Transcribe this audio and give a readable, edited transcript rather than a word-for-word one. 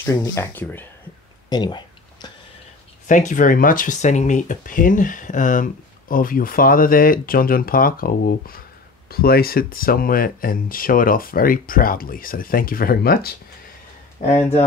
Extremely accurate. Anyway, thank you very much for sending me a pin of your father there, JonJon Park. I will place it somewhere and show it off very proudly. So thank you very much. And